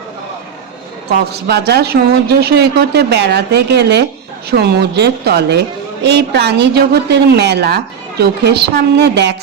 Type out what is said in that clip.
কক্সবাজার সমুদ্র সৈকতে বেড়াতে গেলে সমুদ্রের তলে এই প্রাণী জগতের মেলা চোখের সামনে দেখা।